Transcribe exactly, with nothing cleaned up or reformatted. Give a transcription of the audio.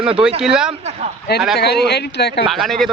দই কিনলাম, আর এখন বাগানে গিয়ে।